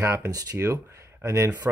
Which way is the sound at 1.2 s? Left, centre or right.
Right.